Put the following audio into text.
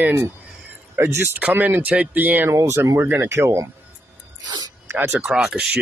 In, just come in and take the animals and we're going to kill them. That's a crock of shit.